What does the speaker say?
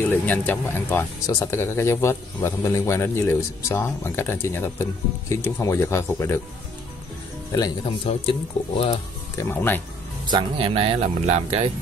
Dữ liệu nhanh chóng và an toàn, xóa sạch tất cả các dấu vết và thông tin liên quan đến dữ liệu xóa bằng cách chia nhỏ tập tin, khiến chúng không bao giờ khôi phục lại được. Đây là những cái thông số chính của cái mẫu này. Sẵn ngày hôm nay là mình làm cái.